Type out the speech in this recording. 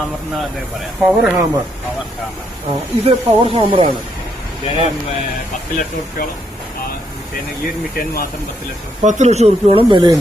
Hammer പറയാം. Power hammer. Power hammer. ഇത് power ഹാമറാണ്. ഇതിന് 10 ലക്ഷം റുപ്യോളം ആ മെഷീൻ, ഈ ഒരു മെഷീൻ മാത്രം 10 ലക്ഷം. 10 ലക്ഷം റുപ്യോളം വിലയുണ്ട്.